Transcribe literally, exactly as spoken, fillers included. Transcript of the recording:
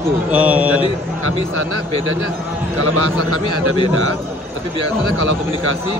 Oh. Jadi kami sana bedanya, kalau bahasa kami ada beda, tapi biasanya kalau komunikasi.